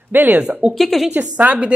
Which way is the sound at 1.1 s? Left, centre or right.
Right.